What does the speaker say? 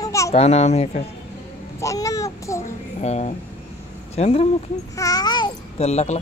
का नाम है एकर? चंद्रमुखी। हाँ। चंद्रमुखी? हाँ। तो लक लक।